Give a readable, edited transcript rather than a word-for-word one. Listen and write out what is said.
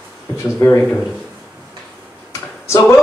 Which was very good. So